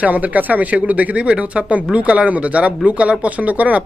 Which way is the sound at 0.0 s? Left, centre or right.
Right.